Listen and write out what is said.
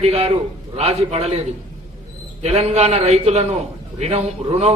గారు రాజీ పడలేదు. తెలంగాణ రైతులను రుణం.